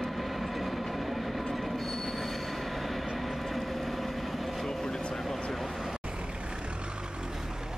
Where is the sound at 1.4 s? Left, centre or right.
Centre.